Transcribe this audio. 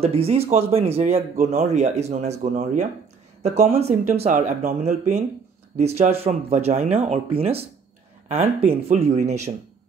The disease caused by Neisseria gonorrhoeae is known as gonorrhea. The common symptoms are abdominal pain, discharge from vagina or penis, and painful urination.